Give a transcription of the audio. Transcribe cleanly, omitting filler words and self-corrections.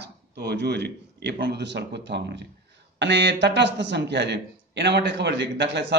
તો જુઓ છે, એ પણ બધું સરખું જ થવાનું છે. અને તટસ્થ સંખ્યા છે, એના માટે ખબર છે કે દાખલા.